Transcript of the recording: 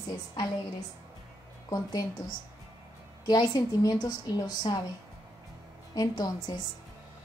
Alegres, contentos. Que hay sentimientos, lo sabe. Entonces,